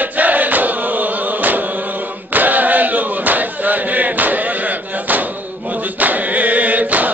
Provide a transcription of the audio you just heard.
चलो पहलू है सरे।